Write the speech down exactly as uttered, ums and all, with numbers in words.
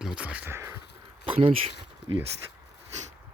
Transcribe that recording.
Otwarte. Pchnąć jest.